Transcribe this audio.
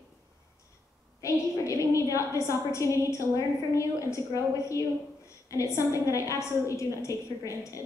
Thank you for giving me this opportunity to learn from you and to grow with you, and it's something that I absolutely do not take for granted.